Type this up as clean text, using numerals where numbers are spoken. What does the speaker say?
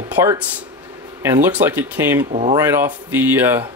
Parts, and looks like it came right off the